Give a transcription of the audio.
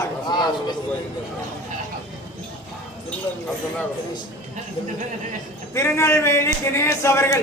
திருநெல்வேலி தினேஷ் அவர்கள்.